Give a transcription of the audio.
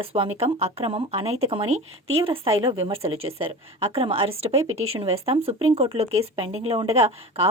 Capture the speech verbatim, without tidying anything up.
అప్రజాస్వామికం, అక్రమం, అనైతికమని తీవ్ర స్థాయిలో విమర్శలు చేశారు. అక్రమ అరెస్టుపై పిటిషన్ వేస్తాం, సుప్రీంకోర్టులో కేసు పెండింగ్లో ఉండగా.